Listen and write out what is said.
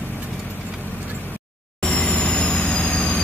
(no speech)